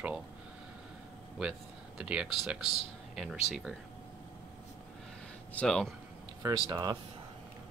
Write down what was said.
With the DX6 and receiver. So, first off,